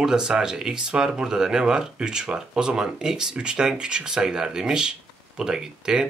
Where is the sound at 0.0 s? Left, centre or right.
Right.